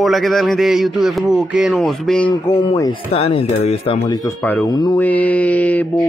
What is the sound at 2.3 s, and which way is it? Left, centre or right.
Speech, centre.